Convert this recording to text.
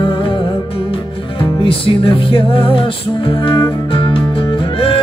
μου, μη συννεφιάσουμε.